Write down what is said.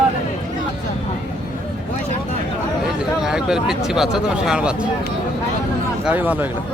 এই যে একবারে পিচ্ছি বাচ্চা, তোমার ষাঁড় বাচ্চা, গাবি ভালো এগুলো।